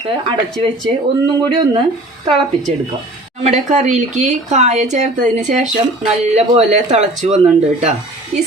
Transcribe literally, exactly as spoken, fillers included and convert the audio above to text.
അടച്ച് വെച്ച് ഒന്നും കൂടി ഒന്ന് തിളപ്പിച്ചെടുക്കാം. നമ്മുടെ കറിയിലേക്ക് കായ ചേർത്തതിന് ശേഷം നല്ലപോലെ തിളച്ച് വന്നിട്ടുണ്ട് കേട്ടോ. ഈ.